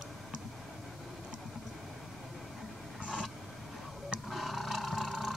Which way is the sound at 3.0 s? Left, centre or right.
Right.